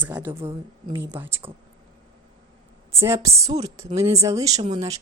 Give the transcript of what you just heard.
Згадував мій батько. Це абсурд. Ми не залишимо наш.